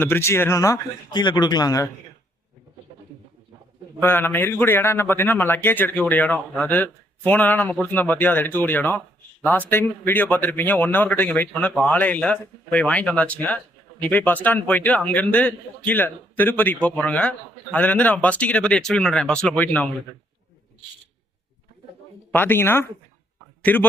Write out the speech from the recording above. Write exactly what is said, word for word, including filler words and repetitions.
இந்த பிரிட்ஜ் ஏறணும்னா கீழே கொடுக்கலாங்க. இப்போ நம்ம இருக்கக்கூடிய இடம் என்ன பார்த்தீங்கன்னா, நம்ம லக்கேஜ் எடுக்கக்கூடிய இடம். அதாவது ஃபோனெல்லாம் நம்ம கொடுத்துருந்தோம் பார்த்தியா, அதை எடுக்கக்கூடிய இடம். Last time video பார்த்துருப்பீங்க, ஒன் ஹவர் கிட்ட இங்கே வெயிட் பண்ண. இப்போ ஆளே இல்லை, போய் வாங்கிட்டு வந்தாச்சுங்க. நீ போய் பஸ் ஸ்டாண்ட் போயிட்டு அங்கேருந்து கீழே திருப்பதி போக போகிறோங்க. அதுலேருந்து நான் பஸ் டிக்கெட்டை பற்றி எக்ஸ்பிளைன் பண்ணுறேன். பஸ்ஸில் போயிட்டு நான் உங்களுக்கு பார்த்தீங்கன்னா திருப்பதி.